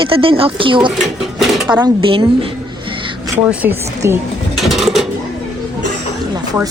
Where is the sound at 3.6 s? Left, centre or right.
Centre.